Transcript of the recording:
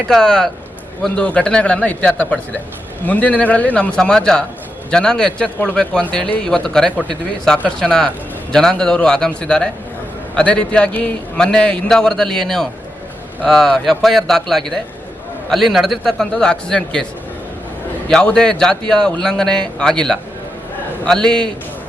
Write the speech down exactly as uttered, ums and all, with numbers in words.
ಅನೇಕ ಒಂದು ಘಟನೆಗಳನ್ನು ಇತ್ಯರ್ಥಪಡಿಸಿದೆ. ಮುಂದಿನ ದಿನಗಳಲ್ಲಿ ನಮ್ಮ ಸಮಾಜ ಜನಾಂಗ ಎಚ್ಚೆತ್ಕೊಳ್ಬೇಕು ಅಂತೇಳಿ ಇವತ್ತು ಕರೆ ಕೊಟ್ಟಿದ್ವಿ. ಸಾಕಷ್ಟು ಜನ ಜನಾಂಗದವರು ಆಗಮಿಸಿದ್ದಾರೆ. ಅದೇ ರೀತಿಯಾಗಿ ಮೊನ್ನೆ ಇಂದಾವರದಲ್ಲಿ ಏನು F I R ದಾಖಲಾಗಿದೆ, ಅಲ್ಲಿ ನಡೆದಿರ್ತಕ್ಕಂಥದ್ದು ಆಕ್ಸಿಡೆಂಟ್ ಕೇಸ್, ಯಾವುದೇ ಜಾತಿಯ ಉಲ್ಲಂಘನೆ ಆಗಿಲ್ಲ ಅಲ್ಲಿ.